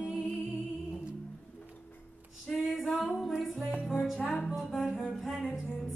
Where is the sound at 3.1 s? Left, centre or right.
Centre.